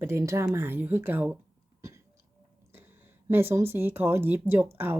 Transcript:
ประเด็นดราม่าอยู่คือเก่า แม่สมศรีขอหยิบยกเอา